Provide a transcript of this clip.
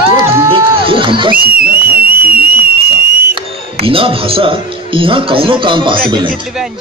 ढूंढे खातिर हमका सीखना था बोले की भाषा। बिना भाषा यहाँ कौनो काम पॉसिबल नहीं था।